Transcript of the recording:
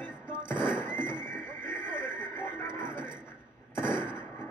¡Hijo de tu puta madre!